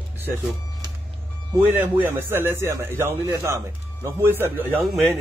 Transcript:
တစ်ချက်ရှိုးမွှေးလဲမွှေးရမယ်ဆက်လဲဆက်ရမယ်အယောင်လေးလဲလှမယ်နော်။မွှေးဆက်ပြီးတော့အယောင်မဲနေ။